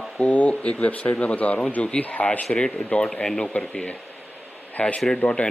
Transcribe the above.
आपको एक वेबसाइट में बता रहा हूँ जो कि hashrate.no करके है। hashrate.no